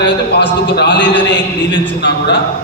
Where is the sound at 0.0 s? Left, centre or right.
Left.